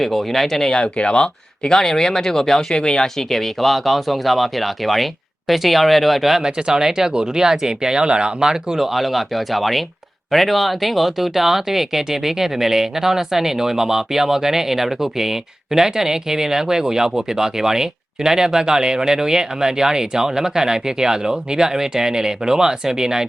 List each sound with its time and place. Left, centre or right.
0.0 s speech: centre
0.7 s speech: left; by 2.7 s centre
2.7 s speech: left
3.2 s speech: centre
6.4 s speech: right
8.8 s speech: centre; by 23.2 s right